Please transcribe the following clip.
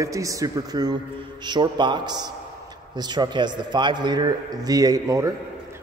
SuperCrew short box. This truck has the 5-liter V8 motor.